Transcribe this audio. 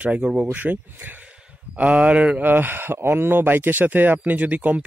Try করবো অবশ্যই। আর অন্য বাইকের সাথে আপনি যদি